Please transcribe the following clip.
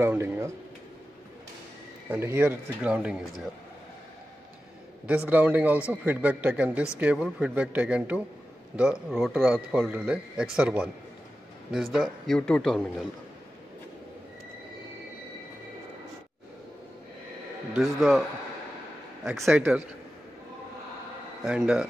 Grounding, and here the grounding is there. This grounding also feedback taken, this cable feedback taken to the rotor earth fault relay XR1. This is the U2 terminal. This is the exciter, and